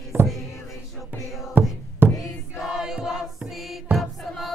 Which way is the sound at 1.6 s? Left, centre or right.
Right.